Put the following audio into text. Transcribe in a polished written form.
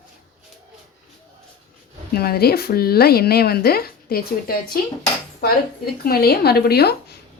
இந்த மாதிரி ஃபுல்லாக எண்ணெயை வந்து தேய்ச்சி விட்டாச்சு. இதுக்கு மேலேயே மறுபடியும்.